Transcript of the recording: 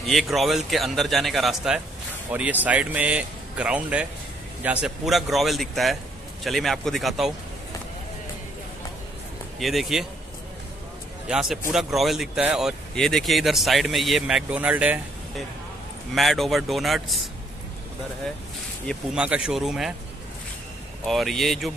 ये ग्रोवेल के अंदर जाने का रास्ता है और ये साइड में ग्राउंड है जहाँ से पूरा ग्रोवेल दिखता है। चलिए मैं आपको दिखाता हूँ। ये देखिए, यहाँ से पूरा ग्रोवेल दिखता है। और ये देखिए इधर साइड में ये मैकडोनल्ड है, mad over donuts उधर है, ये पूमा का शोरूम है। और ये जो